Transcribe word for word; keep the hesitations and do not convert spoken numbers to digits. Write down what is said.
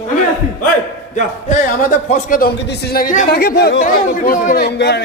এই, আমাদের ফসকে ধমকি দিচ্ছিস নাকি? তাকে।